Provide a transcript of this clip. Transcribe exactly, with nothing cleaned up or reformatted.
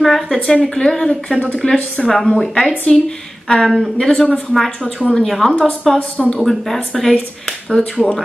Maar dit zijn de kleuren. Ik vind dat de kleurtjes er wel mooi uitzien. Um, dit is ook een formaatje wat gewoon in je handtas past. Stond ook een persbericht dat het gewoon